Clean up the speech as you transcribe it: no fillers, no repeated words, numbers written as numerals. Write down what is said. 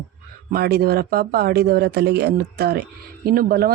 ಮಾಡಿದವರ ಪಾಪ ಆಡಿದವರ ತಲೆಗೆ ಅನ್ನುತ್ತಾರೆ. ಇನ್ನು.